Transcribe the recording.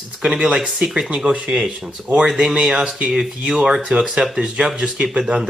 It's going to be like secret negotiations. Or they may ask you, if you are to accept this job, just keep it under